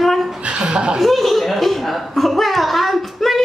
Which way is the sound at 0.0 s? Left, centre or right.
Centre.